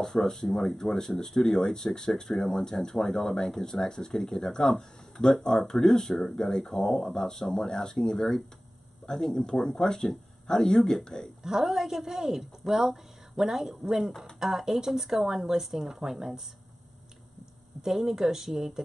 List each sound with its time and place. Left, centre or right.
0.0 s speech: centre
11.4 s a woman's voice: centre
17.8 s a woman's voice: centre